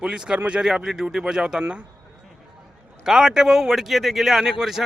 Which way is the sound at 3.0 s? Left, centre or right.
Centre.